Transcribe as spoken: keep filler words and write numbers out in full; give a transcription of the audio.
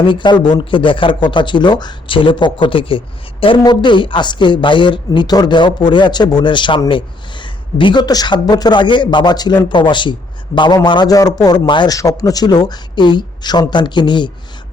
আগামীকাল বোনকে দেখার কথা ছিল ছেলে পক্ষ থেকে। এর মধ্যেই আজকে ভাইয়ের নিথর দেহ পড়ে আছে বোনের সামনে। বিগত সাত বছর আগে বাবা ছিলেন প্রবাসী। বাবা মারা যাওয়ার পর মায়ের স্বপ্ন ছিল এই সন্তানকে নিয়ে।